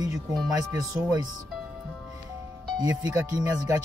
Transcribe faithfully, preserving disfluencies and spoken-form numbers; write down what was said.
Vídeo com mais pessoas. E fica aqui minhas gratidões.